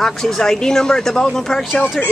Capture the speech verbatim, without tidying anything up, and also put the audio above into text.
Oxy's I D number at the Baldwin Park Shelter.